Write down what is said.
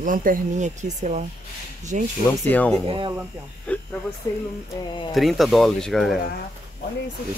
Lanterninha aqui, sei lá. Gente, lampião, amor. É, lampião. Pra você 30 dólares, galera. Olha isso aqui.